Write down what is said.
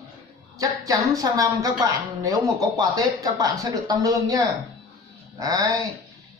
Chắc chắn sang năm các bạn nếu mà có quà Tết các bạn sẽ được tăng lương nhá. Đấy.